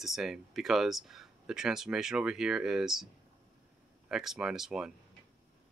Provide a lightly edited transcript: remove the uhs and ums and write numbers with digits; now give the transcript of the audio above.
The same, because the transformation over here is x minus 1.